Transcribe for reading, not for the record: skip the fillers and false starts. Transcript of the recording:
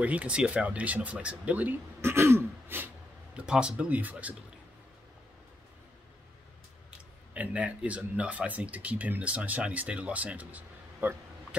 Where he can see a foundation of flexibility, the possibility of flexibility. And that is enough, I think, to keep him in the sunshiny state of Los Angeles or